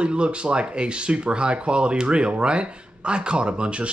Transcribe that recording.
Looks like a super high quality reel, right? I caught a bunch of